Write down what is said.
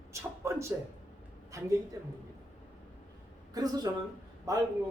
첫 번째 단계이기 때문입니다. 그래서 저는 마을.